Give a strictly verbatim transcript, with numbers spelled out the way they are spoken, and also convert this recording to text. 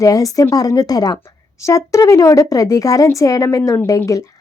രഹസ്യം പറഞ്ഞു തരാം. ശത്രുവിനോട് പ്രതികാരം ചെയ്യണമെന്നുണ്ടെങ്കിൽ.